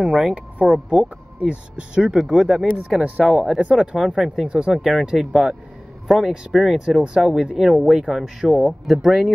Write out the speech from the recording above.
Rank for a book is super good. That means it's going to sell. It's not a time frame thing, so it's not guaranteed, but from experience, it'll sell within a week, I'm sure. The brand new